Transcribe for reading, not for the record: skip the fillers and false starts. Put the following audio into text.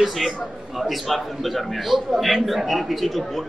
से इस बार फिल्म बाजार में आया एंड मेरे पीछे जो बोर्ड।